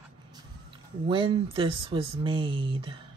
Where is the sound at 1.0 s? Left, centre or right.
Centre.